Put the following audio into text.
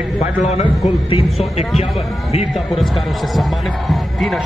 Battle honour कुल 351 वीरता पुरस्कारों से सम्मानित 3।